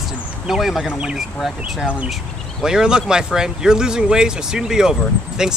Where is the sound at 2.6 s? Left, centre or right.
Centre.